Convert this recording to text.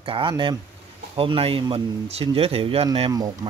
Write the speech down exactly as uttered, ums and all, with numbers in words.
Cả anh em, hôm nay mình xin giới thiệu với anh em một mặt.